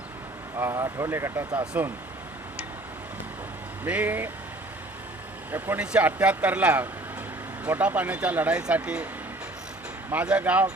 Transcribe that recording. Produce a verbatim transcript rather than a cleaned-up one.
आठवले गटाचा असून मी एकोणीसशे अठ्ठ्याहत्तरला पोटा पाण्याच्या लढाईसाठी माझं गाव.